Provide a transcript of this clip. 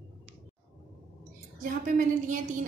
यहाँ पे मैंने लिए हैं 3।